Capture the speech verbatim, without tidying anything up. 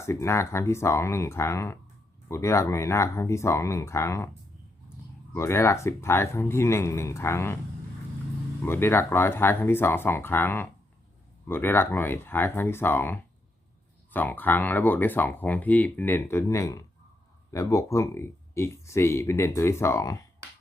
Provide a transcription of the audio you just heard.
สิบหน้าครั้งที่สองหนึ่งครั้ง บวกด้วยหลักหน่วยหน้าครั้งที่สองหนึ่งครั้ง บวกด้วยหลักสิบท้ายครั้งที่หนึ่งหนึ่งครั้ง บวกด้วยหลักร้อยท้ายครั้งที่สองสองครั้ง บวกด้วยหลักหน่วยท้ายครั้งที่สองสองครั้ง และบวกด้วยสองคงที่เป็นเด่นตัวที่หนึ่งและบวกเพิ่มอีกสี่เป็นเด่นตัวที่สอง